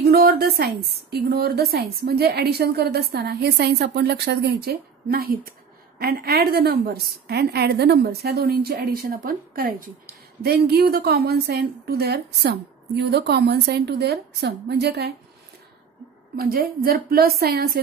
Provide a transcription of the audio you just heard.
Ignore the signs. Ignore the signs म्हणजे addition करत असताना हे साइन्स आपण लक्षात घ्यायचे नाहीत. And add the numbers, and add the numbers. ह्या दोन्हींची ऍडिशन आपण करायची. Then give the common sign to their sum. Give the common sign to their sum म्हणजे काय? म्हणजे जर प्लस साईन असेल.